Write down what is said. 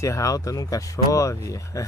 Serra Alta nunca chove.